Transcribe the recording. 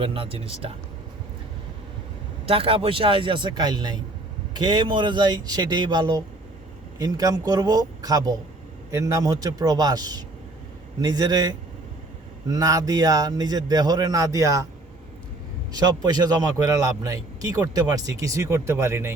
না জিনিসটা। টাকা পয়সা আজ আছে কাল নাই, খেয়ে মরে যাই সেটাই ভালো। ইনকাম করব, খাবো, এর নাম হচ্ছে প্রবাস। নিজেরে না দিয়া, নিজের দেহরে না দিয়া সব পয়সা জমা করে লাভ নাই। কি করতে পারছি? কিছুই করতে পারি নাই।